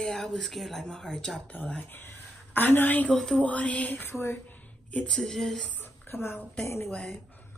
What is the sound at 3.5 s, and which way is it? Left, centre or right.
Speech, centre.